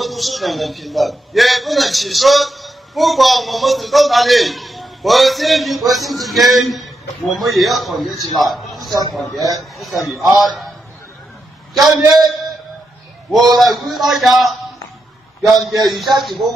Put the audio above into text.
都是人人平等，也不能歧视。不管我们走到哪里，百姓与百姓之间，我们也要团结起来，互相团结，互相友爱。下面我来为大家讲解一下几个。